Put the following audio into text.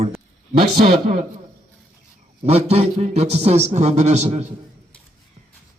Next, multi exercise combination.